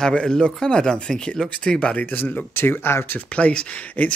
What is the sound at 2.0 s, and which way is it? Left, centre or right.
Speech, left.